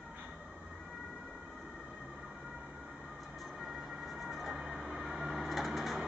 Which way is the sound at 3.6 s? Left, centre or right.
Centre.